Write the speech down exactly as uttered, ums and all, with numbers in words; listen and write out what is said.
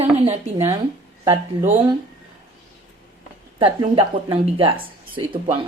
Kailangan natin ng tatlong tatlong dakot ng bigas. So ito po ang